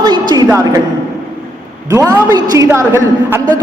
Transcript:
செய்தார்கள், துஆவை செய்தார்கள். அந்த